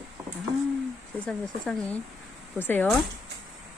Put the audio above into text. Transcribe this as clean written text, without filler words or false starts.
아, 세상에 세상에. 보세요.